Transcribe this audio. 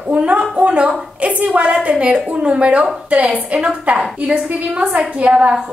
1, 1 es igual a tener un número 3 en octal y lo escribimos aquí abajo.